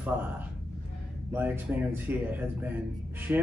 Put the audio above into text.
Far, my experience here has been.